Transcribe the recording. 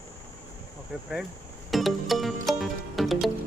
Okay friend.